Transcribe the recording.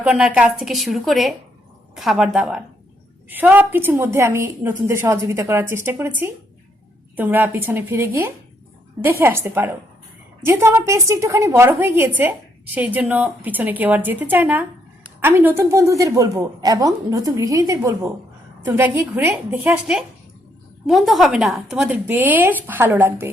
কন্যার কাজ থেকে শুরু করে খাবার দাবার সব কিছুর মধ্যে আমি নতুনদের সহযোগিতা করার চেষ্টা করেছি। তোমরা পিছনে ফিরে গিয়ে দেখে আসতে পারো। যেহেতু আমার পেজটি একটুখানি বড় হয়ে গিয়েছে, সেই জন্য পিছনে কেউ আর যেতে চায় না। আমি নতুন বন্ধুদের বলবো এবং নতুন গৃহিণীদের বলবো, তোমরা গিয়ে ঘুরে দেখে আসলে মন্দ হবে না, তোমাদের বেশ ভালো লাগবে।